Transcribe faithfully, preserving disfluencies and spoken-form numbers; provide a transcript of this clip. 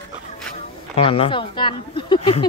ฮ้อนเนาะ สองกัน